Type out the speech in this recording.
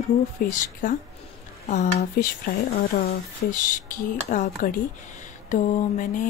रू फिश का fish fry और फ़िश की कड़ी। तो मैंने।